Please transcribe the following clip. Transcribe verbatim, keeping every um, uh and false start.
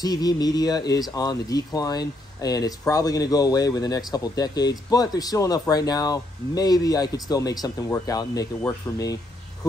T V media is on the decline, and it's probably gonna go away within the next couple decades, but there's still enough right now. Maybe I could still make something work out and make it work for me. Who